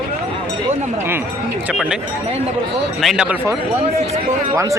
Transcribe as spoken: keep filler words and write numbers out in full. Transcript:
Phone number. ఉమ్, చెప్పండి. Nine double four. Nine double four. One six four. One.